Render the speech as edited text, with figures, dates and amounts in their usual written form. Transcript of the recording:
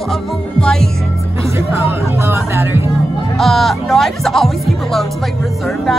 Of light. Is your phone low on battery? No, I just always keep it low to like reserve battery.